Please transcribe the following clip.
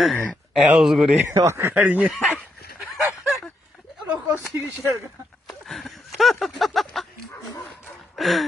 É os guri, uma carinha. Eu não consigo enxergar.